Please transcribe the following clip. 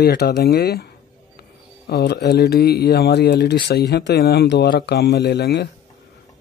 हटा देंगे और एलईडी, ये हमारी एलईडी सही है तो इन्हें हम दोबारा काम में ले लेंगे।